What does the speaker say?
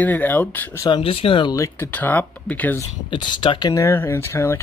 Get it out, so I'm just gonna lick the top because it's stuck in there and it's kind of like